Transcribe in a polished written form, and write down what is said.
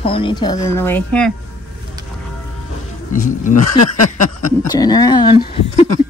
Ponytail's in the way here. Turn around.